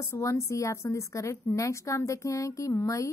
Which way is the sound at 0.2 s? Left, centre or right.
Left.